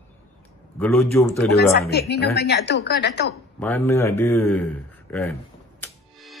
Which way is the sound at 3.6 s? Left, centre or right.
Centre.